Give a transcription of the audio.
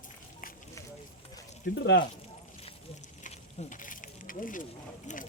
తింటురా.